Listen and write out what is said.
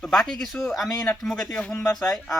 তো বাকি কিছু আমি এনার মুখে থেকে শুনবার চাই।